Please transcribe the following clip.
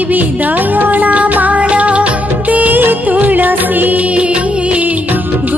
ଦୟଣା ମାଳ ଦେଇ ତୁଳସୀ।